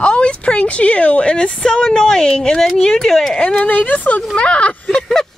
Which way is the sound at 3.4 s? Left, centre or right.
Left.